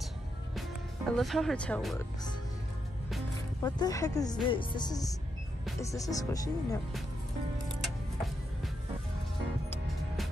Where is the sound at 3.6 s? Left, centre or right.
Centre.